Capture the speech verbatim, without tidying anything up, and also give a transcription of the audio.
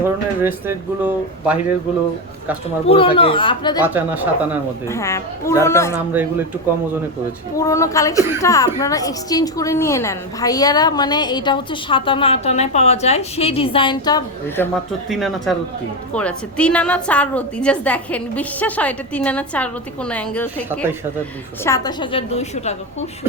ধরনের ব্রেসলেট গুলো বাহিরের গুলো কাস্টমার বলে পুরনো থাকে আপনাদের- পাঁচ আনা সাত আনার মধ্যে, হ্যাঁ, পুরনো যার কারণে আমরা এগুলো একটু কম ওজনে করেছি। পুরোনো কালেকশনটা আপনারা এক্সচেঞ্জ করে নিয়ে নেন ভাইয়ারা, মানে এটা হচ্ছে সাত আনা আট আনায় পাওয়া যায়, সেই ডিজাইনটা এটা মাত্র তিন আনা চার রত্তি করেছে। তিন আনা চার রতি, জাস্ট দেখেন, বিশ্বাস হয় এটা তিন আনা চার রতি কোনো অ্যাঙ্গেল থেকে। সাতাইশ হাজার দুশো। সাতাশ হাজার দুইশো টাকা, খুব সুন্দর।